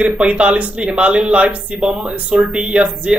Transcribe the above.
45ले Himalayan life, Shivam Soaltee, SJ।